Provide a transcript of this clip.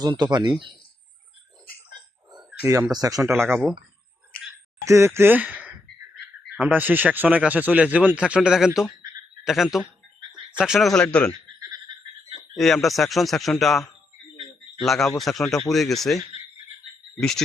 পর্যন্ত পানি। এই আমরা সেকশনটা লাগাবো। দেখতে দেখতে আমরা সেই সেকশনের কাছে চলে আসছি। জীবন, সেকশনটা দেখেন তো, দেখেন তো, সেকশনের কাছে লাইট ধরেন। এই আমরা সেকশনটা লাগাবো। সেকশনটা পুড়ে গেছে বৃষ্টি।